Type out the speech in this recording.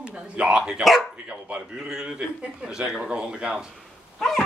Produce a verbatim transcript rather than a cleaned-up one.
Ja, ik kan, ik kan wel bij de buren gaan zitten en zeggen we gaan aan de kant.